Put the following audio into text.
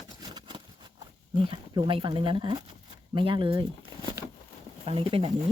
นี่ค่ะโผล่มาอีกฝั่งหนึ่งแล้วนะคะ ไม่ยากเลย ฝั่งหนึ่งจะเป็นแบบนี้